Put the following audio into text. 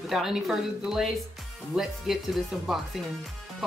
Without any further delays, let's get to this unboxing and